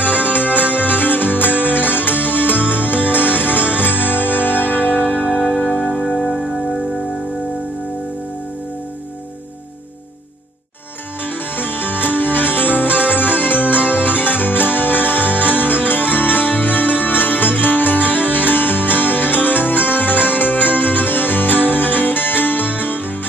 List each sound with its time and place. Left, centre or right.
0.0 s music: left
5.3 s music: left
6.1 s music: centre
11.5 s music: left